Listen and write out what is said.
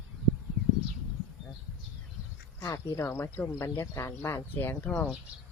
พาพี่น้องมาชมบรรยากาศบ้านแสงทอง